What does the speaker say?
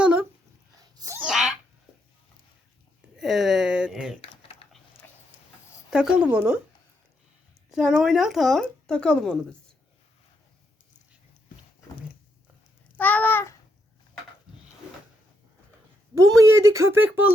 Takalım. Evet. Takalım onu. Sen oyna tamam. Takalım onu biz. Baba. Bu mu yedi köpek balığı?